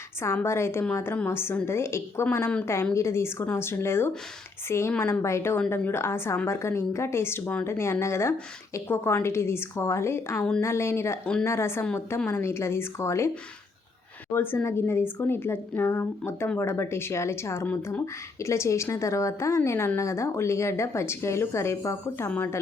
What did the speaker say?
సాంబార్ అయితే మాత్రం మస్తు ఉంటుంది. ఎక్కువ మనం టైం గిట్ట తీసుకునే అవసరం లేదు. సేమ్ మనం బయట ఉంటాం చూడు, ఆ సాంబార్ కన్నా ఇంకా టేస్ట్ బాగుంటుంది. నేను అన్నా కదా ఎక్కువ క్వాంటిటీ తీసుకోవాలి. ఆ ఉన్న రసం మొత్తం మనం ఇట్లా తీసుకోవాలి. హోల్స్ ఉన్న గిన్నె తీసుకొని ఇట్లా మొత్తం వడబట్టేసేయాలి చారు మొత్తము. ఇట్లా చేసిన తర్వాత నేను అన్నా కదా ఉల్లిగడ్డ, పచ్చికాయలు, కరివేపాకు, టమాటాలు.